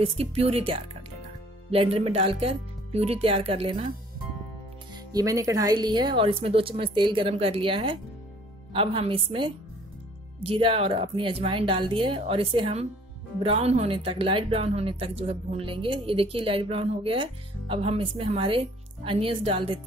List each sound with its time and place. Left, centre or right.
0.0 s speech: centre
4.9 s speech: centre